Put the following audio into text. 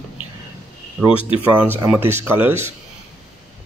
Rose de France amethyst colors.